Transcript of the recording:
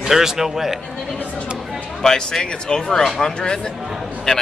There is no way. By saying it's over 100 and